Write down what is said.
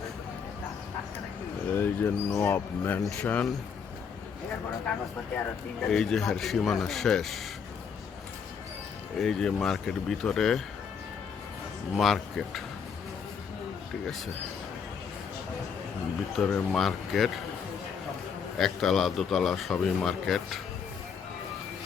এই যে নবাব ম্যানশন, এই যে হের সীমানা শেষ। এই যে মার্কেট, ভিতরে মার্কেট, ঠিক আছে, ভিতরে মার্কেট, একতলা দোতলা সবই মার্কেট।